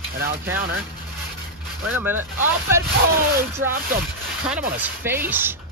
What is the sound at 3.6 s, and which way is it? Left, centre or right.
Speech, right.